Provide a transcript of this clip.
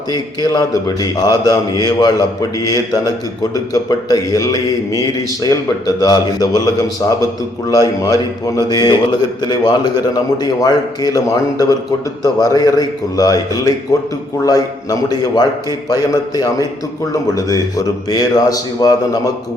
கேளாதபடி ஆதாம் ஏவாள் அப்படியே தனக்கு கொடுக்கப்பட்ட எல்லையை மீறி செயல்பட்டதால் இந்த உலகம் சாபத்துக்குள்ளாய் மாறி போனதே. உலகத்திலே வாழுகிற நம்முடைய வாழ்க்கையிலும் ஆண்டவர் கொடுத்த வரையறைக்குள்ளாய், எல்லை கோட்டுக்குள்ளாய் நம்முடைய வாழ்க்கை பயணத்தை அமைத்துக் கொள்ளும் பொழுது ஒரு பேராசீர்வாதம் நமக்கு.